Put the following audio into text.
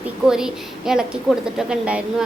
കോരി ഇളക്കി കൊടുത്തിട്ടൊക്കെ ഉണ്ടായിരുന്നു.